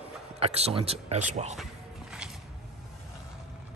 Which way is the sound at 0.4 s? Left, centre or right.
Right.